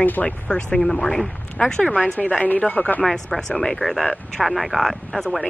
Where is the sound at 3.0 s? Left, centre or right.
Centre.